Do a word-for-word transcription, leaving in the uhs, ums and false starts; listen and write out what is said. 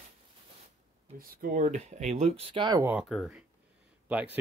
We scored a Luke Skywalker Black Series.